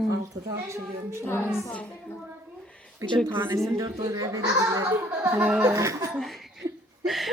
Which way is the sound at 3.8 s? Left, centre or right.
Right.